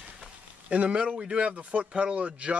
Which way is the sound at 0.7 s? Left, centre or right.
Right.